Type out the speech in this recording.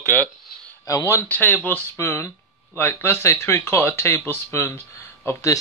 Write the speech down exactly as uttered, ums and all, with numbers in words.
Yogurt and one tablespoon, like let's say three quarter tablespoons of this.